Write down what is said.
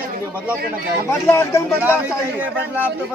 बदलाव करना चाहिए। बदलाव, एकदम बदलाव चाहिए। बदलाव तो।